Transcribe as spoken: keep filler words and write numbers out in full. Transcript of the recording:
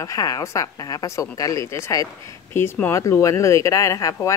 มะพร้าวสับนะคะ ผสมกันหรือจะใช้ peat moss ล้วนเลยก็ได้นะคะ เพราะว่า